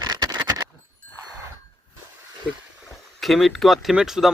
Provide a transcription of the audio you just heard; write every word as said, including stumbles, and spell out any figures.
हे खिमीट किंवा थिमीट सुद्धा.